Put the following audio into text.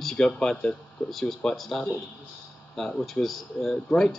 She was quite startled, which was great.